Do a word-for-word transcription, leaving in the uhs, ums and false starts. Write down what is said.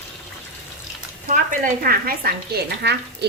ทอดไปเลยค่ะ ให้สังเกตนะคะ อีก